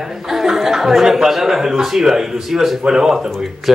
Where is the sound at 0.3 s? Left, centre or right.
Centre.